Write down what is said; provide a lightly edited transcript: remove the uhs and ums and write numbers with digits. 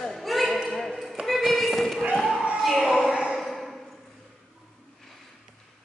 Willie, come here, babies. Get over.